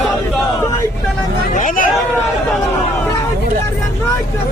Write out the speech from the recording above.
Jai Telangana.